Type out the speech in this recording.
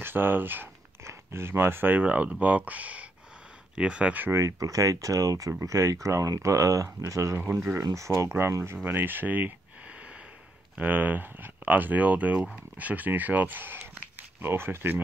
Stars. This is my favourite out the box. The effects read Brocade Tail to Brocade Crown and Glitter. This has 104 grams of NEC. As they all do, 16 shots, little 15.